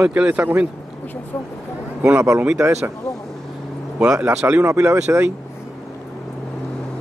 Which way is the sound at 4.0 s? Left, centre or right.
Centre.